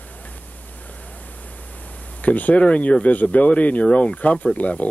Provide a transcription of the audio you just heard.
Considering your visibility and your own comfort level,